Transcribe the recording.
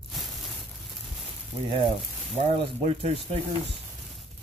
We have wireless Bluetooth speakers.